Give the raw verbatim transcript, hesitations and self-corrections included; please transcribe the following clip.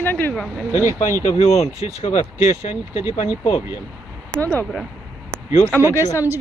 Nagrywam. To niech pani to wyłączy, schowa w kieszeni, wtedy pani powiem. No dobra. A mogę Już skończyła? sam dźwięk?